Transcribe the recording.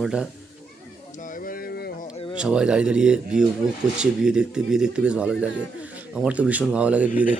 ওটা সবাই দাঁড়িয়ে দাঁড়িয়ে বিয়ে উপভোগ করছে। বিয়ে দেখতে বেশ ভালোই লাগে। আমার তো ভীষণ ভালো লাগে বিয়ে দেখতে।